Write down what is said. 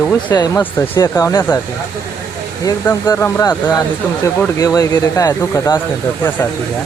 उशी आहे मस्त शेकावण्यासाठी, एकदम गरम राहतं आणि तुमचे गुडघे वगैरे काय दुखत असतील तर त्यासाठी घ्या.